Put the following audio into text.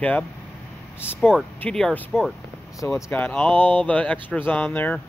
Cab. Sport, TDR Sport. So it's got all the extras on there.